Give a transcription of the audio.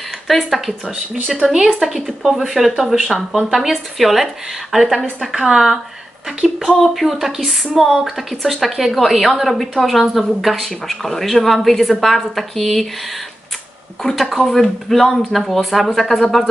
To jest takie coś. Widzicie, to nie jest taki typowy fioletowy szampon. Tam jest fiolet, ale tam jest taki popiół, taki smok, takie coś takiego i on robi to, że on znowu gasi wasz kolor. Jeżeli wam wyjdzie za bardzo taki kurczakowy blond na włosach, albo taka za bardzo